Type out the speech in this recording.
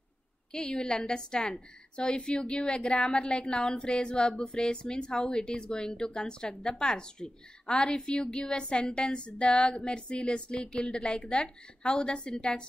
Okay, you will understand. So if you give a grammar like noun phrase, verb phrase means how it is going to construct the parse tree. Or if you give a sentence, the mercilessly killed, like that, how the syntax